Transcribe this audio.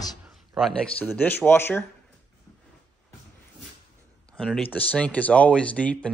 Right next to the dishwasher. Underneath the sink is always deep and